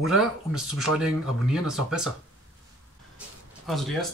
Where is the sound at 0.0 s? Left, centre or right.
Centre.